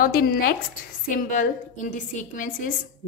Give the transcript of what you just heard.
Now the next symbol in the sequence is